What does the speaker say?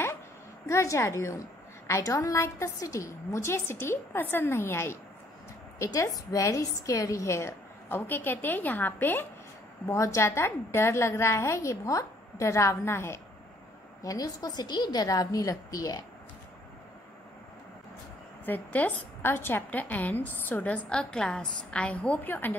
घर जा रही हूँ। I don't like the city. मुझे सिटी पसंद नहीं आई। It is very scary here. और वो क्या कहते हैं, यहाँ पे बहुत ज़्यादा डर लग रहा है, ये बहुत डरावना है, यानी उसको सिटी डरावनी लगती है। With this, our chapter ends, so does our class. I hope you understand.